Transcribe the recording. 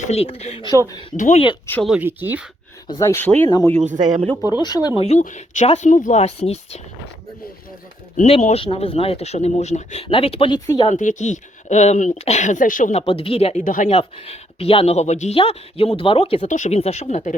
Конфлікт, що двоє чоловіків зайшли на мою землю, порушили мою частну власність. Не можна, ви знаєте, що не можна. Навіть поліціянт, який зайшов на подвір'я і доганяв п'яного водія, йому 2 роки за те, що він зайшов на територію.